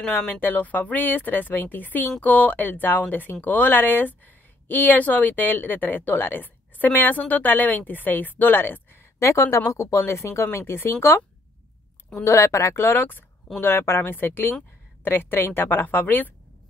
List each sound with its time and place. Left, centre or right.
0.4 s speech: left
9.2 s speech: left
12.3 s speech: left
12.8 s speech: left